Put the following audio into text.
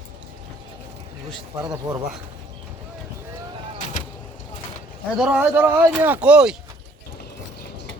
রশিদ পাড়াটা পড়বা। এই ধরো, এই ধরো, এই মিয়া কই?